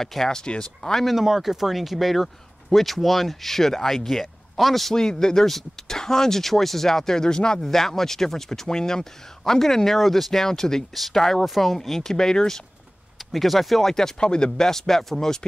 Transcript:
Podcast is, I'm in the market for an incubator. Which one should I get? Honestly, there's tons of choices out there. There's not that much difference between them. I'm going to narrow this down to the Styrofoam incubators because I feel like that's probably the best bet for most people.